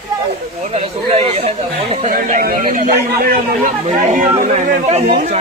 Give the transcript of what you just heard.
Uốn là nó xuống đây, uốn là đẩy ngược. Mình ngồi bên này mà cầm một chai.